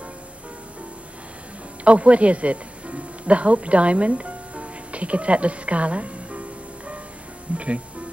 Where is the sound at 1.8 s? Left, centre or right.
Right.